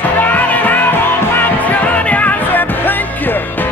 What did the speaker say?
Started out on my journey, I said thank you.